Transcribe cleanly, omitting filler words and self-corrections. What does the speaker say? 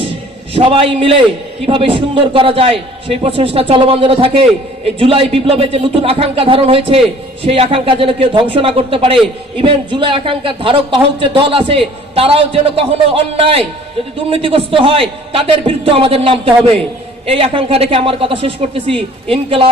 সবাই মিলে কিভাবে সুন্দর করা যায় সেই প্রচেষ্টা চলমান যেন থাকে। এই জুলাই বিপ্লবের যে নতুন আকাঙ্ক্ষা ধারণ হয়েছে সেই আকাঙ্ক্ষা যেন কেউ ধ্বংস না করতে পারে। ইভেন জুলাই আকাঙ্ক্ষার ধারক বাহক যে দল আছে তারাও যেন কখনো অন্যায় যদি দুর্নীতিগ্রস্ত হয় তাদের বিরুদ্ধে আমাদের নামতে হবে। এই আকাঙ্ক্ষা রেখে আমার কথা শেষ করতেছি। ইনকিলাব।